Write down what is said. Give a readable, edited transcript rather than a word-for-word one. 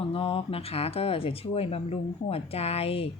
งอกนะคะ ก็จะช่วยบำรุงหัวใจ